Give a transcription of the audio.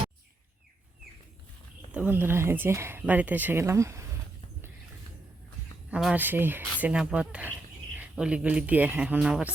তো বন্ধুরা, এই যে বাড়িতে এসে গেলাম, আবার সেই চেনাপথ অলিগলি দিয়ে এখন আবার।